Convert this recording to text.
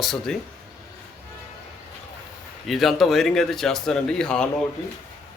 వస్తుంది. ఇదంతా వైరింగ్ అయితే చేస్తున్నారండి. ఈ హాల్ ఒకటి.